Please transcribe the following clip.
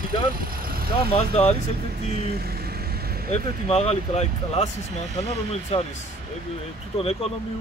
და Mazda არის ერთ-ერთი მაღალი კლასის მანქანა, რომელიც არის თვითონ ეკონომიური.